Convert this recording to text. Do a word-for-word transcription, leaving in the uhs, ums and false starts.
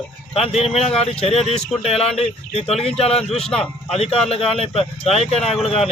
కానీ దీని మీద కానీ చర్య తీసుకుంటే ఎలాంటి దీన్ని తొలగించాలని చూసిన అధికారులు కానీ, రాజకీయ నాయకులు కానీ.